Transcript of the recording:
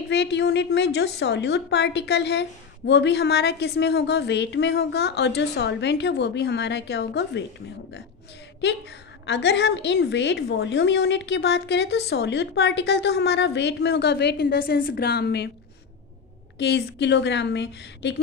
Wait unit में जो solute particle है वो भी हमारा किस में होगा, वेट में होगा, और जो सॉल्वेंट है वो भी हमारा क्या होगा, वेट में होगा। ठीक, अगर हम इन weight volume unit की बात करें तो सॉल्यूट पार्टिकल तो हमारा वेट में होगा, weight in the sense gram में, किलोग्राम में, लेकिन।